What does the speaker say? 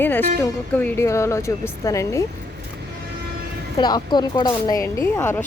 Next ఇంకొక వీడియోలో చూపిస్తానండి. ఇక్కడ ఆకుకూరలు కూడా ఉన్నాయండి. హార్వెస్ట్.